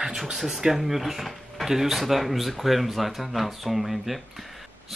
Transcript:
Çok ses gelmiyordur. Geliyorsa da müzik koyarım zaten, rahatsız olmayın diye.